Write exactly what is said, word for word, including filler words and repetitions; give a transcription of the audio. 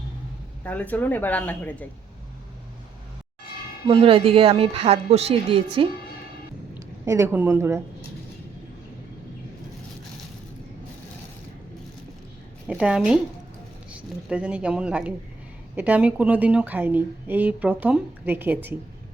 তাহলে চলুন এবার রান্নাঘরে যাই। বন্ধুরা, এদিকে আমি ভাত বসিয়ে দিয়েছি। এই দেখুন বন্ধুরা, এটা আমি ধরতে জানি কেমন লাগে, এটা আমি কোনোদিনও খাইনি, এই প্রথম রেখেছি।